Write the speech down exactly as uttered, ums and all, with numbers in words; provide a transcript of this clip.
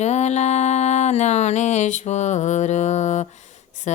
Dnyaneshwar.